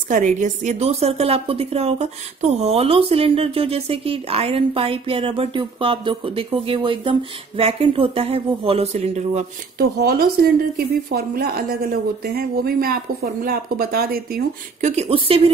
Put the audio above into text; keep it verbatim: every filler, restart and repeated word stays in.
इसका रेडियस, ये दो सर्कल आपको दिख रहा होगा। तो हॉलो सिलेंडर जो जैसे कि आयरन पाइप या रबर ट्यूब को आप देखोगे वो एकदम वैकेंट होता है, वो हॉलो सिलेंडर हुआ। तो हॉलो सिलेंडर के भी फॉर्मूला अलग अलग होते हैं, वो भी मैं आपको फॉर्मूला आपको बता देती हूँ, क्योंकि उससे भी।